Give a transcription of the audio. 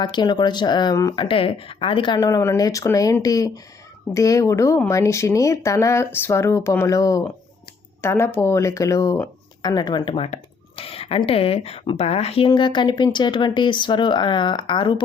వాక్యంలో కూడా అంటే ఆది కాండంలో మనం నేర్చుకున్న ఏంటి? దేవుడు మనిషిని తన స్వరూపములో తన పోలికలు అన్నటువంటి మాట. అంటే బాహ్యంగా కనిపించేటువంటి ఆ రూపం.